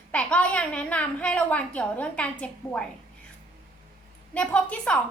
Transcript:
แต่ก็ยังแนะนำให้ระวังเกี่ยวเรื่องการเจ็บป่วย ในภพที่ 2